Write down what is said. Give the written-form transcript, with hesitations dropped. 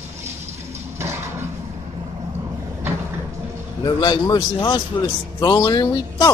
Look like Mercy Hospital is stronger than we thought.